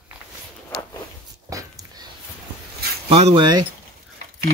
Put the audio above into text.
By the way, if